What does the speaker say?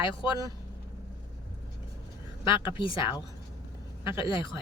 ายคน มากับพี่สาว มากับเอื้อยข่อย